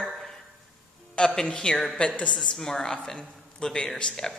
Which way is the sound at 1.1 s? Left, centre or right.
Centre.